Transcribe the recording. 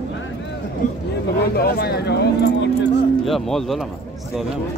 Bo'ldi, olmang aka, hozir ham olib ketsin. Yo, molni olaman. Siz olmayman.